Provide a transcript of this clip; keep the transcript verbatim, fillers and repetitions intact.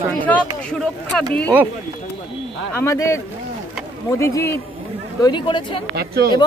কৃষক সুরক্ষা বিল আমাদের মোদিজি তৈরি করেছেন এবং।